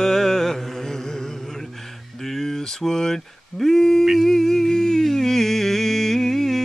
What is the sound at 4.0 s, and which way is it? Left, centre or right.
Humming, centre.